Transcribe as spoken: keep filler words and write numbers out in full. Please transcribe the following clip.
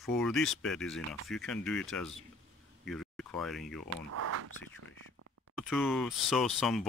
For this bed is enough. You can do it as you require in your own situation. To sow some.